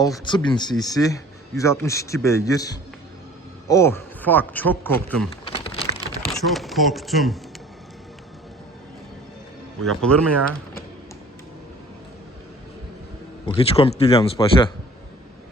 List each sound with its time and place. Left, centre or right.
0.3 s a man's voice: centre
5.5 s a sound: left
6.3 s speech: centre
9.8 s speech: centre
13.4 s a man's voice: left